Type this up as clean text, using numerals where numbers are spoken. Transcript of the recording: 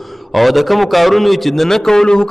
او د کومو کارونو چې د نه کولو.